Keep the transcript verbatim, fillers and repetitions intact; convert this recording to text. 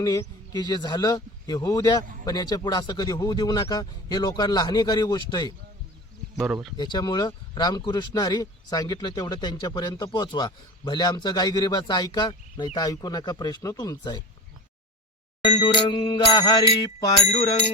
की जे झालं हे होऊ द्या, पण याच्या पुढे असं कधी होऊ देऊ नका. हे लोकांना हानिकारी गोष्ट आहे. बरोबर. याच्यामुळं रामकृष्ण हरी सांगितलं तेवढं त्यांच्यापर्यंत पोहोचवा. भले आमचं गाईगरिबाचं ऐका, नाही तर ऐकू नका, प्रश्न तुमचा आहे. पांडुरंगा हरी पांडुरंग.